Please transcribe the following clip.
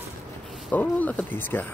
Oh, look at these guys.